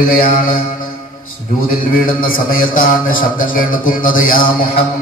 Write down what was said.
സുജൂദിൽ വീഴുന്ന സമയത്താണ് ശബ്ദം കേൾക്കുന്നത്, യാ മുഹമ്മദ്.